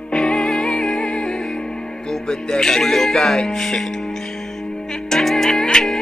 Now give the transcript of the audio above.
Koop het that moeilijkheid.